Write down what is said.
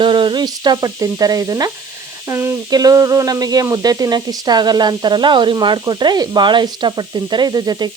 ದೊಡ್ಡವರು ಇಷ್ಟಪಟ್ಟು ತಿಂತಾರೆ ಇದನ್ನು. ಕೆಲವರು ನಮಗೆ ಮುದ್ದೆ ತಿನ್ನೋಕೆ ಇಷ್ಟ ಆಗಲ್ಲ ಅಂತಾರಲ್ಲ, ಅವ್ರಿಗೆ ಮಾಡಿಕೊಟ್ರೆ ಭಾಳ ಇಷ್ಟಪಟ್ಟು ತಿಂತಾರೆ. ಇದ್ರ ಜೊತೆಗೆ.